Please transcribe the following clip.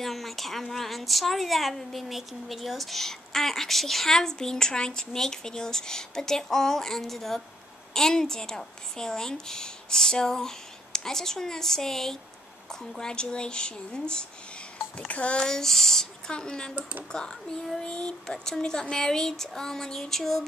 On my camera, and sorry that I haven't been making videos. I actually have been trying to make videos, but they all ended up failing. So I just want to say congratulations, because I can't remember who got married, but somebody got married on YouTube.